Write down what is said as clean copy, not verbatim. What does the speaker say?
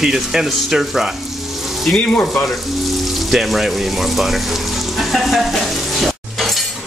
Pitas and the stir fry. You need more butter. Damn right we need more butter.